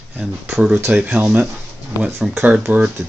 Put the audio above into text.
And prototype helmet went from cardboard to